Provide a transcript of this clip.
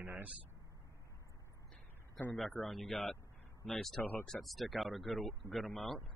Nice. Coming back around, you got nice tow hooks that stick out a good amount.